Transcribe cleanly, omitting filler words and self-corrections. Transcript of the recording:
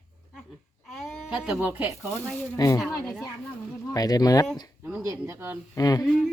ถ้าแต่บอกแขกคน ไปได้เมิด ให้มันเย็นซะก่อน อืม